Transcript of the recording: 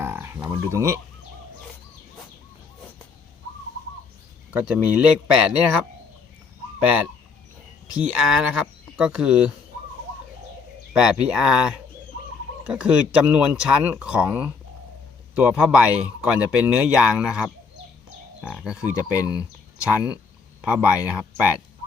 เรามาดูตรงนี้ ก็จะมีเลข 8 นี่นะครับ 8 PR นะครับ ก็คือ 8 PR ก็คือจำนวนชั้นของตัวผ้าใบก่อนจะเป็นเนื้อยางนะครับ ก็คือจะเป็นชั้นผ้าใบนะครับ 8